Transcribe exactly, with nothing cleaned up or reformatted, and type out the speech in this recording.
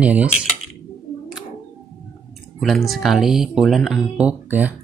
Ya guys, pulen sekali, pulen empuk ya.